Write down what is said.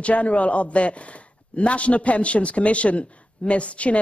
General of the National Pensions Commission, Ms.